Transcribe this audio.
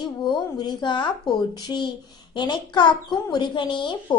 ஓ முருகா போற்றி. எனைக்காக்கும் முருகனே.